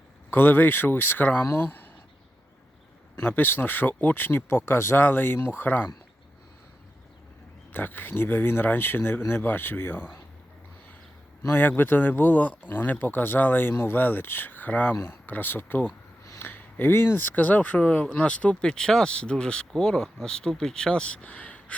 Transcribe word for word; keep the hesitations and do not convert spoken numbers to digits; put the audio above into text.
Коли вийшов із храму, написано, що учні показали йому храм. Так, ніби він раніше не, не бачив його. Ну, як би то не було, вони показали йому велич храму, красоту. І він сказав, що наступить час, дуже скоро, наступить час,